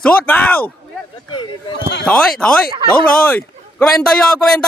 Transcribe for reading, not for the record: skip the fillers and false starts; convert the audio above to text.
Sút vào. Thổi, thổi, đúng rồi. Có penalty không? Có penalty.